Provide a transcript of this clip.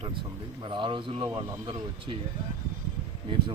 ఉంది. మరి ఆ రోజుల్లో వాళ్ళందరూ వచ్చి మీర్జం.